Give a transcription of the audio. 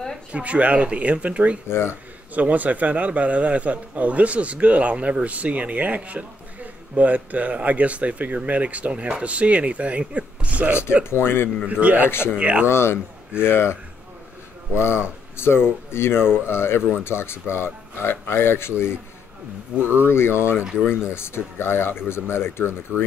Keeps you out of the infantry. Yeah. So once I found out about it, I thought, oh, this is good. I'll never see any action. But I guess they figure medics don't have to see anything. So just get pointed in a direction and run. Yeah. Wow. So, you know, everyone talks about, I actually early on in doing this took a guy out who was a medic during the Korean